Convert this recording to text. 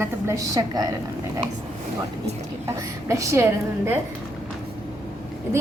അതിനകത്ത് ബ്ലഷൊക്കെ വരുന്നുണ്ട് ഗൈസ്. ഇങ്ങോട്ട് ബ്ലഷ് വരുന്നുണ്ട്. ഇത്.